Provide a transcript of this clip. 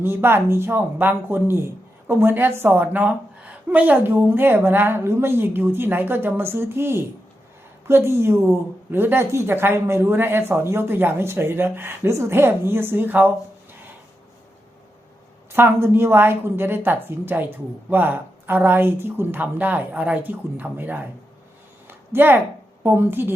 มีบ้านมีช่องบางคนนี่ ก็เหมือนแอดสอดเนาะไม่อยากอยู่กรุงเทพอะนะหรือไม่อยากอยู่ที่ไหนก็จะมาซื้อที่ เพื่อที่อยู่หรือได้ที่จากใครไม่รู้นะแอดสอดนี่ยกตัวอย่างเฉยๆนะหรือสุเทพนี้ซื้อเขา ฟังตัวนี้ไว้คุณจะได้ตัดสินใจถูกว่าอะไรที่คุณทำได้ อะไรที่คุณทำไม่ได้ แยกปมที่ดิน